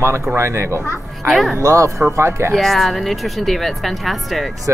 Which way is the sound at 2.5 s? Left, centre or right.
Centre.